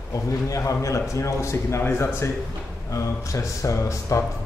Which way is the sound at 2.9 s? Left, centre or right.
Left.